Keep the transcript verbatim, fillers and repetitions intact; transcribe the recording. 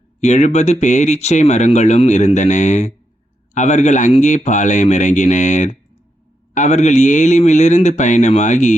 எழுபது பேரீச்சை மரங்களும் இருந்தன. அவர்கள் அங்கே பாளையமிறங்கினர். அவர்கள் ஏலிமிலிருந்து பயணமாகி.